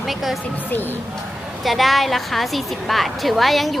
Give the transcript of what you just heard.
ไม่เกิน 14 จะได้ราคา 40 บาท ถือว่ายังอยู่